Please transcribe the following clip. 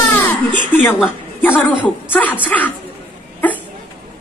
يلا يلا روحوا بسرعة بسرعة.